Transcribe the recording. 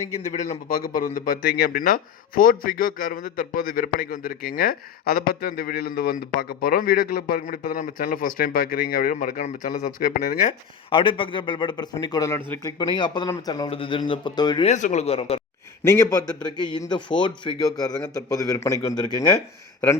இந்த வீடியோ நம்ம பார்க்க போகிறது வந்து பார்த்தீங்க அப்படின்னா, fort Figo car வந்து தற்போது விற்பனைக்கு வந்திருக்கீங்க. அதை பற்றி அந்த வீடியோலேருந்து வந்து பார்க்க போகிறோம். வீடியோக்குள்ள பார்க்க முடியும். இப்போ நம்ம channel first time பார்க்குறீங்க அப்படின்னா மறக்காம நம்ம சேனலை சப்ஸ்கிரைப் பண்ணிருங்க. அப்படியே பக்கத்தில் bell button press பண்ணி கூட சொல்லி கிளிக் பண்ணி, அப்போ தான் நம்ம சேனலோட இருந்து புத்த வீடியோஸ் உங்களுக்கு வரும். நீங்கள் பார்த்துட்டு இருக்க இந்த fort Figo car தாங்க தற்போது விற்பனைக்கு வந்திருக்குங்க.